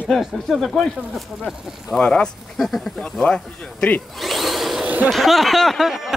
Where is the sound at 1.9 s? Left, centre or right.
Centre.